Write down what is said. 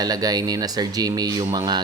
Lalagay ni na Sir Jimmy yung mga